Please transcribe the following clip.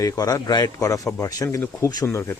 করা, ড্রাইড করা সব ভার্সন, কিন্তু খুব সুন্দর খেতে।